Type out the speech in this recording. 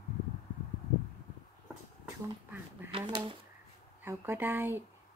ช่วงปากนะคะเราก็ได้